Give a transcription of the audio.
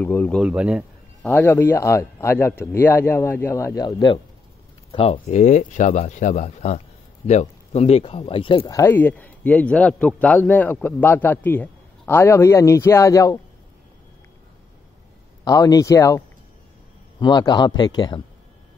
गोल गोल बने। आ जाओ भैया, आ जाओ, तुम भी आ जाओ, आ जाओ, आ जाओ, दो खाओ, ए शाबाश शाबाश, हाँ दो तुम भी खाओ। ऐसे है ये जरा तुकताल में बात आती है। आ जाओ भैया, नीचे आ जाओ, आओ नीचे आओ, वहाँ कहाँ फेंके हम।